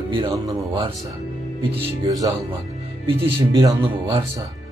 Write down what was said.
Bir anlamı varsa, bitişi göze almak, bitişin bir anlamı varsa.